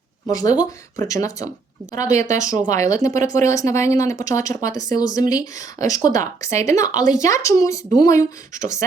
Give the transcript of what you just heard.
Можливо, причина в цьому. Радує те, що Вайолет не перетворилась на Веніна, не почала черпати силу з землі. Шкода Ксейдена, але я чомусь думаю, що все.